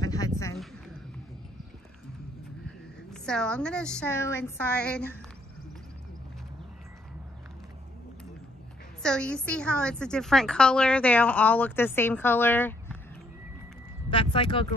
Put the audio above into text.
In Hudson. So I'm gonna show inside. So you see how it's a different color? They don't all look the same color. That's like a